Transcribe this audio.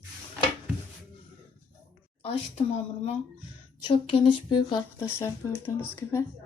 Açtım hamurumu. Çok geniş büyük arkadaşlar, gördüğünüz gibi.